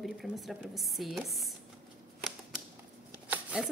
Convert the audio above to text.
Abrir pra mostrar pra vocês. Essa